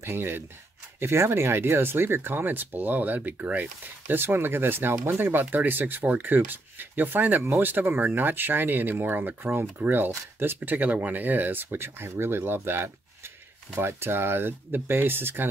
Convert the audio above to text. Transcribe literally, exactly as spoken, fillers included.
Painted. If you have any ideas, leave your comments below. That'd be great. This one, look at this. Now, one thing about thirty-six Ford Coupes, you'll find that most of them are not shiny anymore on the chrome grill. This particular one is, which I really love that. But uh, the, the base is kind of